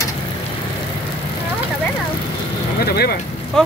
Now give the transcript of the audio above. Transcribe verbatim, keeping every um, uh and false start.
Không hết đầu bếp đâu. Không hết đầu bếp à?